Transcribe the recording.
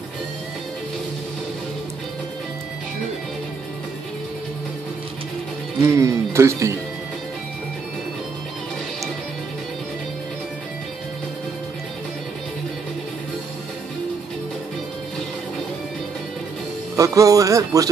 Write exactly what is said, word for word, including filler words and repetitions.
Mmm, tasty. A grower hit was.